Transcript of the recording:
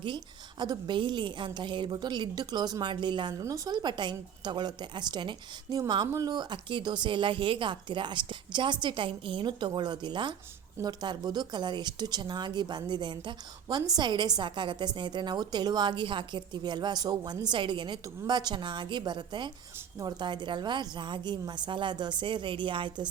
ಅದು ಬೇಯಲಿ ಅಂತ ಹೇಳ್ಬಿಟ್ಟು ಲಿಡ್ ಕ್ಲೋಸ್ ಮಾಡಲಿಲ್ಲ ಅಂದ್ರೂ ಸ್ವಲ್ಪ ಟೈಮ್ ತಗೊಳುತ್ತೆ ಅಷ್ಟೇ. ನೀವು ಮಾಮೂಲು ಅಕ್ಕಿ ದೋಸೆ ಎಲ್ಲ ಹೇಗೆ ಹಾಕ್ತೀರಾ ಅಷ್ಟೇ, ಜಾಸ್ತಿ ಟೈಮ್ ಏನೂ ತೊಗೊಳ್ಳೋದಿಲ್ಲ. ನೋಡ್ತಾ ಇರ್ಬೋದು ಕಲರ್ ಎಷ್ಟು ಚೆನ್ನಾಗಿ ಬಂದಿದೆ ಅಂತ. ಒಂದು ಸೈಡೇ ಸಾಕಾಗತ್ತೆ ಸ್ನೇಹಿತರೆ, ನಾವು ತೆಳುವಾಗಿ ಹಾಕಿರ್ತೀವಿ ಅಲ್ವಾ, ಸೊ ಒಂದು ಸೈಡ್ಗೆ ತುಂಬ ಚೆನ್ನಾಗಿ ಬರುತ್ತೆ. ನೋಡ್ತಾ ಇದ್ದೀರಲ್ವ, ರಾಗಿ ಮಸಾಲ ದೋಸೆ ರೆಡಿ ಆಯಿತು.